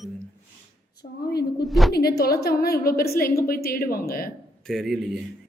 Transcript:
சாமி, இந்த குட்டியூண்டு இங்கே தொலைச்சாங்கன்னா இவ்வளோ பெருசுல எங்கே போய் தேடுவாங்க? தெரியலையே.